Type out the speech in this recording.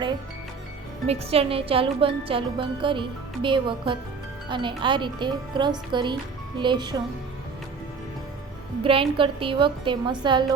મિક્સચરને ચાલુ બંધ ચાલુ બંધ કરી બે વખત અને આ રીતે ક્રશ કરી લેશું. ગ્રાઇન્ડ કરતી વખતે મસાલો.